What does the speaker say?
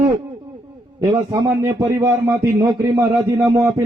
એવા સામાન્ય પરિવારમાંથી નોકરીમાં રાજીનામું આપી.